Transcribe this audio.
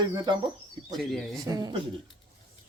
ഇരുന്നിട്ടാകുമ്പോൾ ഇപ്പൊ ശരിയായി. ഇപ്പൊ ശരി.